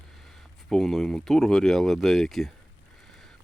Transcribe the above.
В повному тургорі, але деякі.